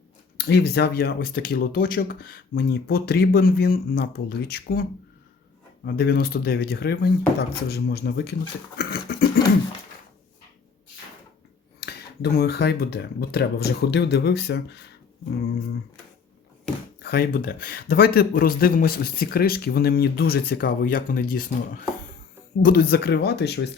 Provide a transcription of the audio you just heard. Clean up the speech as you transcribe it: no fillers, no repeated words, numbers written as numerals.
І взяв я ось такий лоточок. Мені потрібен він на поличку. 99 гривень. Так, це вже можна викинути. Думаю, хай буде, бо треба, вже ходив, дивився. Хай буде. Давайте роздивимось ось ці кришки. Вони мені дуже цікаво, як вони дійсно будуть закривати щось.